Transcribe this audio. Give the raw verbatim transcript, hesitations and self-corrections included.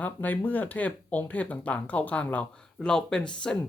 ในเมื่อเทพองค์เทพต่างๆ เข้าข้างเรา เราเป็นเส้น